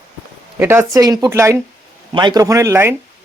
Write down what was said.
এটা হচ্ছে input line, মাইক্রোফোনের লাইন।